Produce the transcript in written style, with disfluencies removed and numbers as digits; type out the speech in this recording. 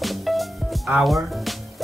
Hour.